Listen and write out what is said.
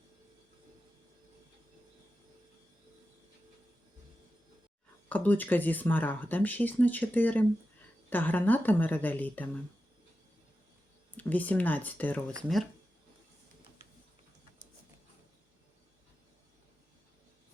Каблучка зі смарагдом 6х4 та гранатами-родолітами. 18 розмір.